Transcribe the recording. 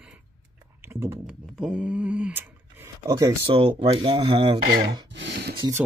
Boom, boom, boom, boom. Okay, so right now I have the T2.